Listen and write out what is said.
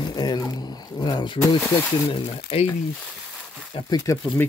And when I was really collecting in the 80s, I picked up a